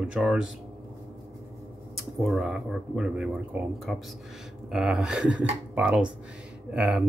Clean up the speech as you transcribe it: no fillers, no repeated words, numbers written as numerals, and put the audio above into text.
Jars, or whatever they want to call them, cups, bottles.